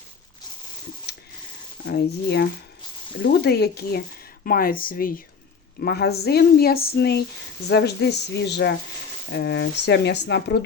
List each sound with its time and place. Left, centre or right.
1.9 s speech: left